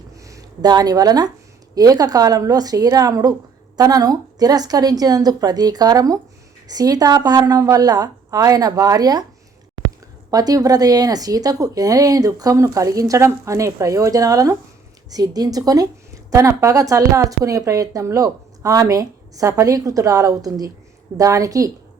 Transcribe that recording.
దాని వలన ఏకకాలంలో శ్రీరాముడు తనను తిరస్కరించినందుకు ప్రతీకారము, సీతాపహరణం వల్ల ఆయన భార్య పతివ్రతయైన సీతకు ఎనలేని దుఃఖమును కలిగించడం అనే ప్రయోజనాలను సిద్ధించుకొని తన పగ చల్లార్చుకునే ప్రయత్నంలో ఆమె సఫలీకృతురాలవుతుంది. దానికి